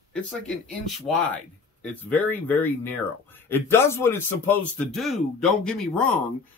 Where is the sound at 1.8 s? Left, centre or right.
Centre.